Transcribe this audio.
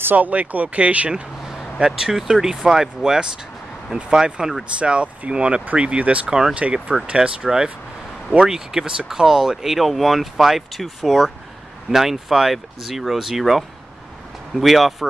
Salt Lake location at 235 West and 500 South if you want to preview this car and take it for a test drive. Or you could give us a call at 801-524-9500. We offer